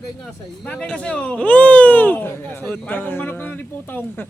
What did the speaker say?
Bagay kasi oh. Woo! Parang kung manok na naliputong.